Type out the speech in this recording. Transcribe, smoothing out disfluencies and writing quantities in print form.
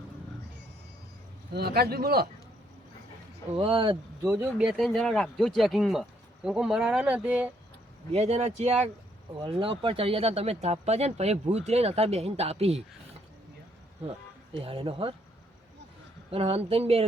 હા, આકાશભાઈ બોલો. હવે જોજો, બે ત્રણ જણા રાખજો ચેકિંગમાં, કેમ કે મારા ને તે બે જણા ચિયા વલ્લા ઉપર ચડી જતા, તમે તાપવા છે ને પછી ભૂત રહીને અત્યારે બેસીને તાપી. હા, એ હારે નો. હા, અને હંતઈને બે.